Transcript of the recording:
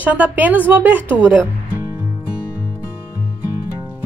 Deixando apenas uma abertura.